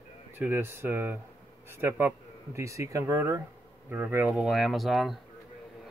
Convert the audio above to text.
To this step-up DC converter. They're available on Amazon.